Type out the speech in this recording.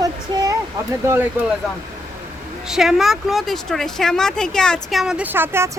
হচ্ছে আপনি দলে করলে যান। শ্যামা ক্লথ স্টোরে। শ্যামা থেকে আজকে আমাদের সাথে আছে।